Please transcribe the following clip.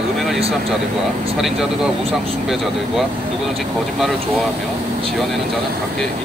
음행을 일삼자들과 살인자들과 우상 숭배자들과 누구든지 거짓말을 좋아하며 지어내는 자는 밖에.